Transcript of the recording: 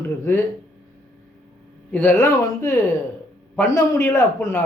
இதெல்லாம் வந்து பண்ண முடியலை அப்படின்னா.